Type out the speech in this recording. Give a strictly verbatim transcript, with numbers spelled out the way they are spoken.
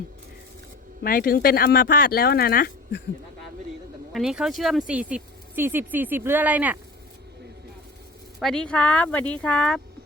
หมายถึงเป็นอัมพาตแล้วนะนะ เห็นอาการไม่ดีตั้งแต่เมื่อ อันนี้เขาเชื่อมสี่สิบ สี่สิบ สี่สิบหรืออะไรเนี่ย สวัสดีครับสวัสดีครับ